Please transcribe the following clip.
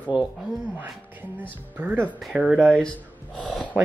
Oh my goodness, bird of paradise. Oh,